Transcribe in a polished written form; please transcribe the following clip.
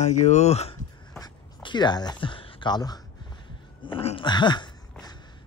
यो किरा कालो।